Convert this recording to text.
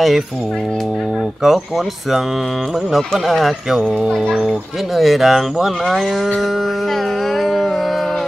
Phủ cáu ꞌcốn sương ꞌmứng ꞌnọ ꞌcốn a kiẻo kin ơi đang ꞌbuôn ải ơi.